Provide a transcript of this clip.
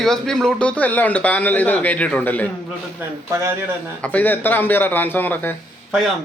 USB ബ്ലൂടൂത്തും എല്ലാം ഉണ്ട്. Panel ഇത് കയറ്റിയിട്ടുണ്ടല്ലേ? ബ്ലൂടൂത്ത് പാനൽ പകാരിയുടെ തന്നെ. അപ്പൊ ഇത് എത്ര ആമ്പിയറാ ട്രാൻസ്ഫോമറൊക്കെ? 5.